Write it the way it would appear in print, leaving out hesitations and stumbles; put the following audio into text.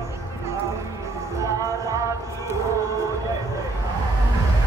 दादा की हो जय।